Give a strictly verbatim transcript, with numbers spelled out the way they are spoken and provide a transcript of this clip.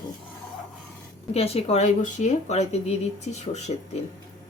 গ্যাসে কড়াই বসিয়ে কড়াইতে দিয়ে দিচ্ছি সর্ষের তেল।